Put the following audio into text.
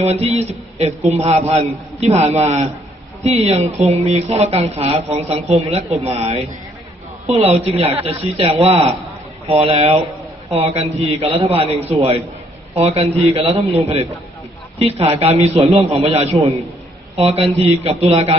วันที่ 21 กุมภาพันธ์ที่ผ่านมาที่ยังคงมีข้อกังขาของสังคมและกฎหมาย พวกเราจึงอยากจะชี้แจงว่า พอแล้ว พอกันทีกับรัฐบาลเฮงซวย พอกันทีกับรัฐธรรมนูญเผด็จที่ขาดการมีส่วนร่วมของประชาชน พอกันทีกับตุลาการ